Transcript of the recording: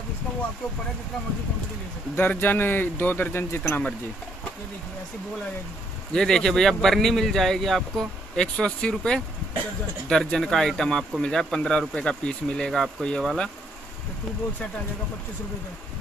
इसका वो आपके ऊपर है, जितना मर्जी क्वान्टिटी ले सकते। दर्जन, 2 दर्जन, जितना मर्जी। ये देखिए ऐसी बॉल आ जाएगी। ये देखिए भैया बर्नी मिल जाएगी आपको 180 रुपये दर्जन का आइटम आपको मिल जाएगा। 15 रुपये का पीस मिलेगा आपको ये वाला। 2 बॉल सेट आ जाएगा 25 रुपये का।